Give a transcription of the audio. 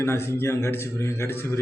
நான் சிங்கம் கடிச்சு போடுவேன், கடிச்சு.